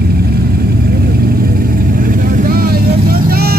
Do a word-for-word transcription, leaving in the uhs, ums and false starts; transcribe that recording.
There's our guy, there's our guy.